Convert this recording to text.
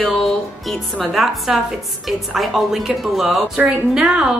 Eat some of that stuff. I'll link it below. So right now,